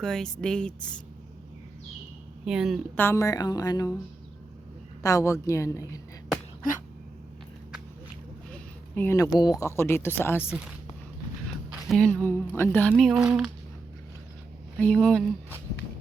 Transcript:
Guys, dates. Yan, tamer ang ano, tawag niyan. Ayan. Hala. Ayun, nagwo-walk ako dito sa aso. Ayun oh, ang dami oh. Ayun.